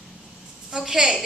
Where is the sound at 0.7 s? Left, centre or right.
Centre.